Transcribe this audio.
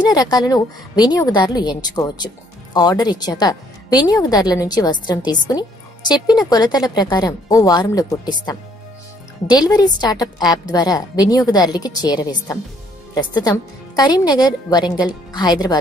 రకాలను వినియోగదారులు ఎంచుకోవచ్చు. ఆర్డర్ ఇచ్చాక వినియోగదారుల నుంచి వస్త్రం తీసుకుని చెప్పిన కొలతల ప్రకారం ఓ వారంలో కుట్టిస్తాం. Delivery startup app ద్వారా వినియోగదారుడికి చేరవేస్తాం. ప్రస్తుతం కరీంనగర్, వరంగల్, హైదరాబాద్.